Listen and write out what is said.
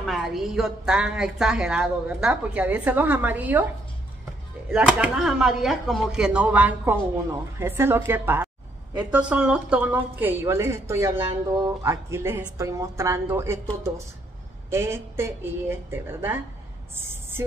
Amarillo tan exagerado, ¿verdad? Porque a veces los amarillos, las canas amarillas como que no van con uno. Eso es lo que pasa. Estos son los tonos que yo les estoy hablando. Aquí les estoy mostrando estos dos, este y este, ¿verdad? Si